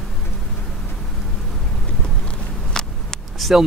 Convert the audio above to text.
Still